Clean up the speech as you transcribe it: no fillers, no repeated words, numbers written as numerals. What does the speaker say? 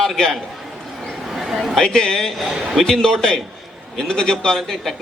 Gang. అయితే with in no time, ఎందుకు చెప్తానంటే.